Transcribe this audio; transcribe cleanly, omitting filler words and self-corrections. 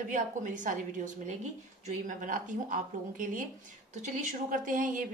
तभी आपको मेरी सारी वीडियोस मिलेंगी जो ये मैं बनाती हूँ आप लोगों के लिए। तो चलिए शुरू करते हैं ये।